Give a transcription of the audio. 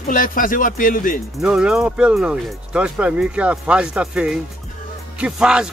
Pro Leco fazer o apelo dele. Não, não é um apelo não, gente. Torce pra mim que a fase tá feia, hein? Que fase!